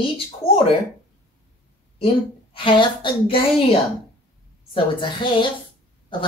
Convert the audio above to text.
Each quarter in half a gallon. So it's a half of a